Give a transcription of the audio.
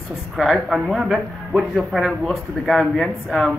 Subscribe. And Muhammed, what is your final words to the Gambians?